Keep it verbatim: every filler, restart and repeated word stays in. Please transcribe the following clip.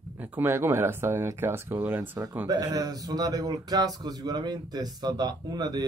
E com'è, com'era stare nel casco, Lorenzo? Raccontaci. Beh, eh, suonare col casco sicuramente è stata una delle